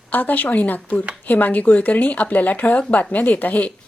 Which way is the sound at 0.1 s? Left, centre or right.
Left.